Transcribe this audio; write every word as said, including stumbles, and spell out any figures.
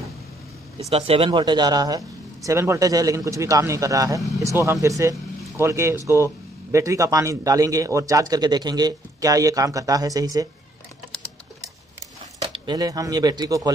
इसका seven voltage आ रहा है, सेवन वोल्टेज है लेकिन कुछ भी काम नहीं कर रहा है। इसको हम फिर से खोल के उसको बैटरी का पानी डालेंगे और चार्ज करके देखेंगे क्या ये काम करता है सही से। पहले हम ये बैटरी को खोल।